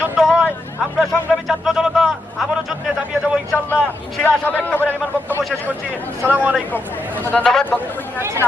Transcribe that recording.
যুদ্ধ হয়, আমরা সংগ্রামী ছাত্র জনতা আবারও যুদ্ধে ঝাঁপিয়ে যাবো ইনশাল্লাহ। সেই আশা ব্যক্ত করে আমি আমার বক্তব্য শেষ করছি। সালামু আলাইকুম। ধন্যবাদ। বক্তব্য নিয়ে আসছেন।